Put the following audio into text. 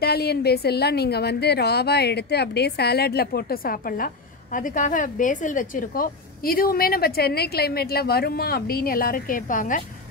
Italian பேசில்லாம் நீங்கள் வந்து ராவாக எடுத்து அப்படியே சாலடில் போட்டு சாப்பிட்லாம். அதுக்காக பேசில் வச்சுருக்கோம். இதுவுமே நம்ம சென்னை கிளைமேட்டில் வருமா அப்படின்னு எல்லாரும் கேட்பாங்க.